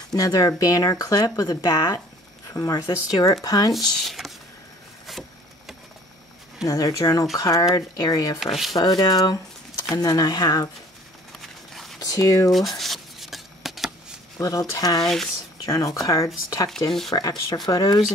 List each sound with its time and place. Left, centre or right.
0.1 s speech: left
3.7 s speech: centre
5.1 s vehicle: centre
6.6 s speech: left
8.4 s speech: centre
8.7 s speech: left
11.7 s a sound: centre
12.0 s speech: left
12.4 s a sound: centre
14.4 s speech: left